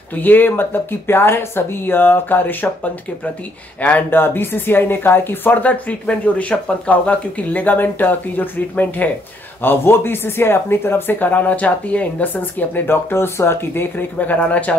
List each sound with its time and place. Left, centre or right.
0.1 s speech: left
4.1 s speech: left